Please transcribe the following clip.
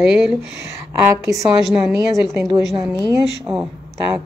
Ele. Aqui são as naninhas, ele tem duas naninhas, ó, tá?